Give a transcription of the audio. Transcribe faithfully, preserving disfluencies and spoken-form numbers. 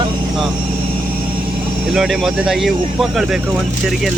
ಹಾಂ, ಇಲ್ಲಿ ನೋಡಿ, ಮೊದಲೇದಾಗಿ ಉಪ್ಪು ಹಾಕೊಳ್ಬೇಕು ಒಂದು ತೆರಿಗೆಯಲ್ಲಿ.